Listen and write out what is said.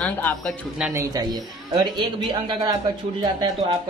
अंक आपका छूटना नहीं चाहिए। अगर एक भी अंक अगर आपका छूट जाता है तो आपका।